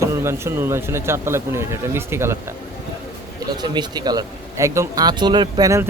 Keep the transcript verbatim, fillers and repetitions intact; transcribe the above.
নূর mansion, নূর ম্যানশনের চারতলায় পূর্ণিমা। এটা মিষ্টি কালারটা, এটা হচ্ছে মিষ্টি কালার, একদম আঁচলের প্যানেল।